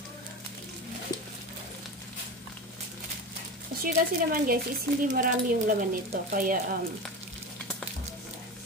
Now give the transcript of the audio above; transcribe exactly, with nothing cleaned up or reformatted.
As you can see naman guys, is hindi marami yung laman nito. Kaya, um,